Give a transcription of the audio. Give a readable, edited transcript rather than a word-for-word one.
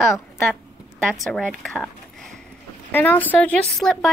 Oh, that's a red cup. And also, just slip by.